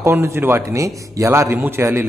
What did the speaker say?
Account నుంచి వాటిని ఎలా రిమూవ్ చేయాలి.